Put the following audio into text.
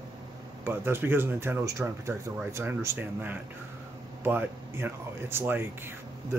But that's because Nintendo's trying to protect their rights. I understand that. But, you know, it's like the